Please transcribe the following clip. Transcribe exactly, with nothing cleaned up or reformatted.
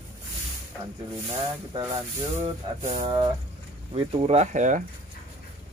Angelina, kita lanjut, ada Witurah ya.